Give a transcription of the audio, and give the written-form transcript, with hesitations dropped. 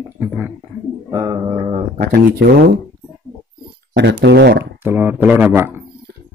Apa? Kacang hijau, ada telur. Telur apa?